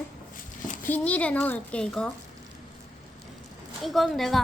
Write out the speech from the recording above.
비닐에 넣을게, 이거. 이건 내가.